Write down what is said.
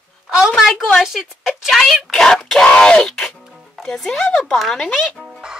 Oh my gosh, it's a giant cupcake! Does it have a bomb in it?